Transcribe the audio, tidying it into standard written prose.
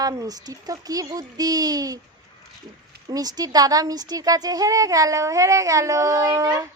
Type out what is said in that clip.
মিষ্টির তো কি বুদ্ধি, মিষ্টির দাদা মিষ্টির কাছে হেরে গেল, হেরে গেল।